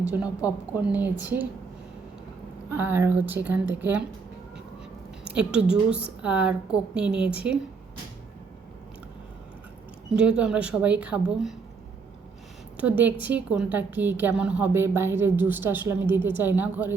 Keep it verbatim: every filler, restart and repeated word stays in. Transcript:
জন্য পপকর্ন নিয়েছি, আর হচ্ছে এখান থেকে একটু জুস আর কোক নিয়ে নিয়েছি, যেহেতু আমরা সবাই খাবো। তো দেখছি কোনটা কি কেমন হবে। বাইরের জুসটা আসলে আমি দিতে চাই না, ঘরে।